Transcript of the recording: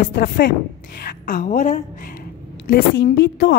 Nuestra fe. Ahora les invito a